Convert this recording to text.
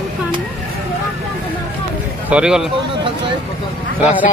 ସରିଗଲା। ରାଶି।